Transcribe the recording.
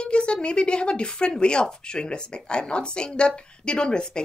Is that maybe they have a different way of showing respect. I'm not saying that they don't respect.